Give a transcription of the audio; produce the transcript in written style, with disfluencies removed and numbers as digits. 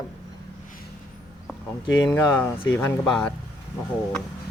ของจีนก็ 4,000 กว่าบาท โอ้โห